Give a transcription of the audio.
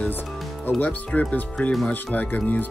A web strip is pretty much like a